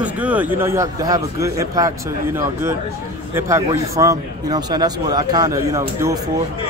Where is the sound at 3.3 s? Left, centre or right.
Centre.